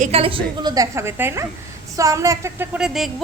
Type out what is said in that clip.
এই কালেকশনগুলো দেখাবে, তাই না? সো আমরা একটা একটা করে দেখব।